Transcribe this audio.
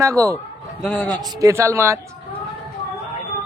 না গো, স্পেশাল মাছ।